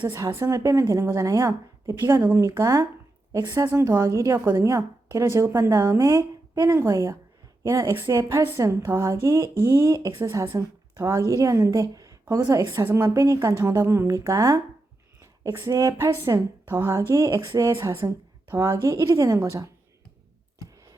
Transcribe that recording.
4승을 빼면 되는 거잖아요. 근데 b가 누굽니까? x4승 더하기 1이었거든요. 걔를 제곱한 다음에 빼는 거예요. 얘는 x의 8승 더하기 2x4승 더하기 1이었는데 거기서 x4승만 빼니까 정답은 뭡니까? x의 8승 더하기 x의 4승 더하기 1이 되는 거죠.